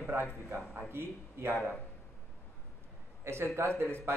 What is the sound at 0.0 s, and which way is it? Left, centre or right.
A man's voice, right.